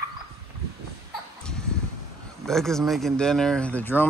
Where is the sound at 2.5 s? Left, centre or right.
Centre.